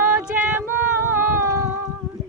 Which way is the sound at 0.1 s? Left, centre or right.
Right.